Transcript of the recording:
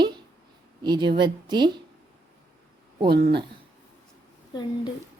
21. 2.